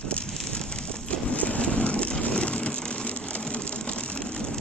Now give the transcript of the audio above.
(no speech)